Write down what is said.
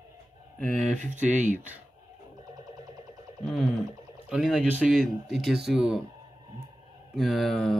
58. Only you say it is to.